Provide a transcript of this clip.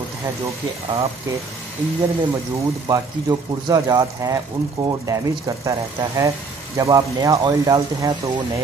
होता है जो कि आपके इंजन में मौजूद बाकी जो पुर्ज़ा जात हैं उनको डैमेज करता रहता है। जब आप नया ऑयल डालते हैं तो वो नए।